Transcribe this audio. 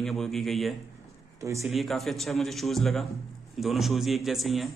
है वो की गई है, तो इसीलिए काफ़ी अच्छा मुझे शूज़ लगा। दोनों शूज़ ही एक जैसे ही हैं।